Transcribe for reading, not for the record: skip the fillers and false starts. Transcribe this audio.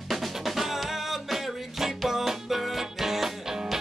Proud Mary, keep on burning.